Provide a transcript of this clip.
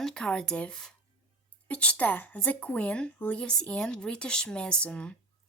Cardiff. 3-də The Queen lives in British Museum.